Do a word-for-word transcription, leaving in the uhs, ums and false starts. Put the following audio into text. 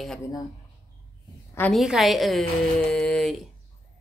ค่ะพี่น้อง อันนี้ใครเอ่ย